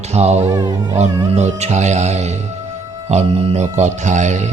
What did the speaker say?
কোথাও অন্য ছায়ায়, অন্য কথায়।